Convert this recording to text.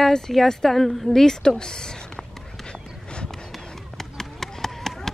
Ya están listos.